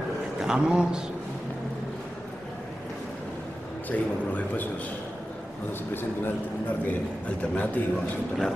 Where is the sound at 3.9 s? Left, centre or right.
Left.